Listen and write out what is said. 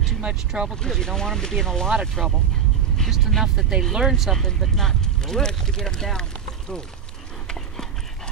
Too much trouble because you don't want them to be in a lot of trouble. Just enough that they learn something, but not too much to get them down.